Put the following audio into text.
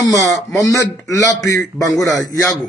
Ma Mohamed Lapi Bangoura Yago.